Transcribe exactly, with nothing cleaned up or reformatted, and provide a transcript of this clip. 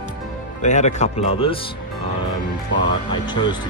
They had a couple others, um, but I chose to